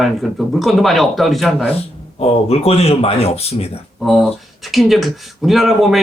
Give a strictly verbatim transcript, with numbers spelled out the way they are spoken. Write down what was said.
그 또 물건도 많이 없다 그러지 않나요? 어, 물건이 좀 많이 없습니다. 어, 특히 이제 그 우리나라 보면.